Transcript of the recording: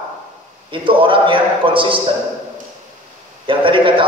Itu orang yang konsisten. Yang tadi kata